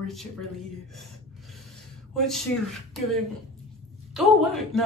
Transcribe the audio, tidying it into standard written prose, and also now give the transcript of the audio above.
Rich it really is. What she's giving. Oh wait, no.